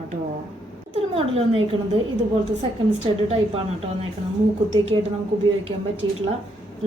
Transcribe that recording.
കേട്ടോ. അടുത്തൊരു മോഡൽ വന്നേക്കണത് ഇതുപോലത്തെ സെക്കൻഡ് സ്റ്റഡ് ടൈപ്പാണ് കേട്ടോ വന്നേക്കണത്. മൂക്കുത്തിയൊക്കെ ആയിട്ട് നമുക്ക് ഉപയോഗിക്കാൻ പറ്റിയിട്ടുള്ള.